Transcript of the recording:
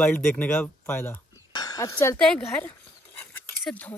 Wild देखने का फायदा। अब चलते हैं घर, इसे धो।